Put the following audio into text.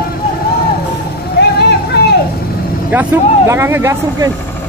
Gasruk, belakangnya gasruk guys.